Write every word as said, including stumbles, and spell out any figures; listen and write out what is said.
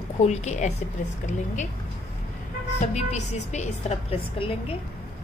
खोल के ऐसे प्रेस कर लेंगे। सभी पीसेस पे इस तरह प्रेस कर लेंगे।